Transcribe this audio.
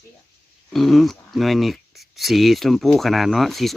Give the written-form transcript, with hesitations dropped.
หน่วยนี่สีชมพูขนาดเนาะสี